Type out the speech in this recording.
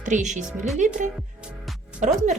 3,6 мл, розмір.